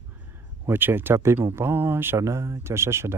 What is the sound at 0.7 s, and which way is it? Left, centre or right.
Speech, centre.